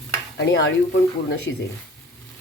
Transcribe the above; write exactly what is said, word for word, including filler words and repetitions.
आणि आळीव पण पूर्ण शिजेल.